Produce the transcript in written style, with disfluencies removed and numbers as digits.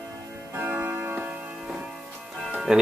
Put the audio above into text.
And